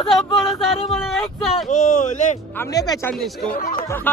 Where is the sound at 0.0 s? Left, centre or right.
Left.